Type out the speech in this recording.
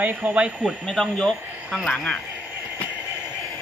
เขาไว้ขุดไม่ต้องยกข้างหลังอ่ะ